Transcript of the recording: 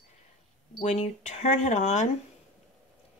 When you turn it on,